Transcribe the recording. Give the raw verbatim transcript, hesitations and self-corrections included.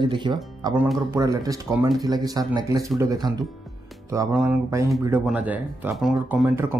ଦେଖିବା। ଆପଣମାନଙ୍କର ପୁରା ଲେଟେଷ୍ଟ କମେଣ୍ଟ ଥିଲା କି sir, necklace video ଦେଖାନ୍ତୁ। ତ ଆପଣମାନଙ୍କ ପାଇଁ ହିଁ ଭିଡ଼ିଓ ବନାଯାଏ। ତ ଆପଣଙ୍କର କମେଣ୍ଟର।